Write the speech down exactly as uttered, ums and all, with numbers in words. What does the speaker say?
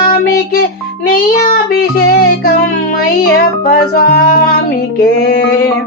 స్వామికి నెయ్యాభిషేకం అయ్యప్ప స్వామికే.